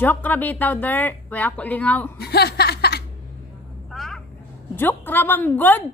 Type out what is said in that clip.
Joke ra bitaw der. Way ako lingaw. Joke ra bang good?